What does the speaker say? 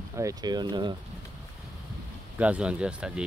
Aici e un gazon de ăsta de